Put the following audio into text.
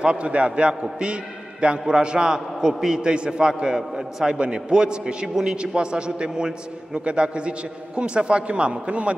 Faptul de a avea copii, de a încuraja copiii tăi să aibă nepoți, că și bunicii poate să ajute mulți, nu că dacă zice, cum să fac eu, mamă, că nu mă